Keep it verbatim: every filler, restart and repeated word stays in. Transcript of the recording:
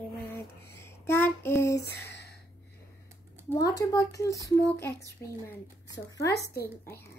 That is water bottle smoke experiment. So first thing I have.